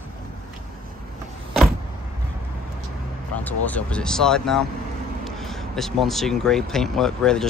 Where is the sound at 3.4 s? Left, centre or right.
Centre.